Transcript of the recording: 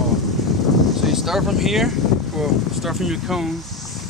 So you start from here, well, start from your cone.